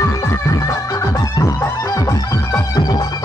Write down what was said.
(no speech)